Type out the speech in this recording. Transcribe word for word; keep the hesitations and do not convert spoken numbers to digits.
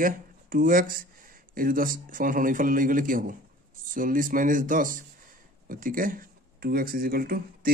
Two x এইটো দহ সমান সমান এইফালে লৈ গ'লে কি হ'ব চল্লিছ মাইনাছ দহ গতিকে two x is equal to.